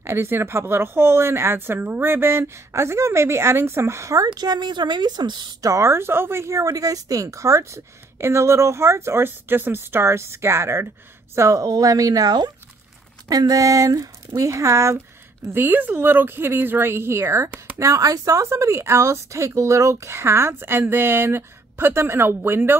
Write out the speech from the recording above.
I just need to pop a little hole in, add some ribbon. I was thinking of maybe adding some heart gemmies or maybe some stars over here. What do you guys think? Hearts in the little hearts or just some stars scattered? So let me know. And then we have these little kitties right here. Now, I saw somebody else take little cats and then put them in a window.